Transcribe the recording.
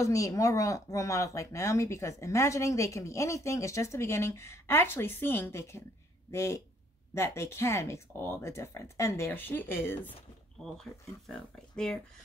Need more role models like Nyomi, because imagining they can be anything is just the beginning. Actually seeing that they can makes all the difference. And there she is, all her info right there.